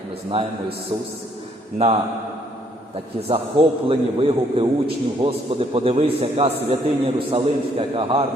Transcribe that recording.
Ми знаємо, Ісус на такі захоплені вигуки учнів: "Господи, подивись, яка святиня Єрусалимська, яка гарна".